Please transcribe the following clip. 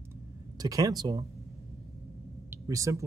To cancel, we simply